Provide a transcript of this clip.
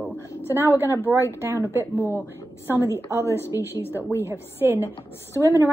So now we're going to break down a bit more some of the other species that we have seen swimming around.